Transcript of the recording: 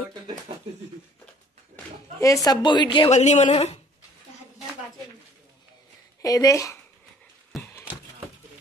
ये सब्बो हिट गए बल्ली मन ह। ये दे।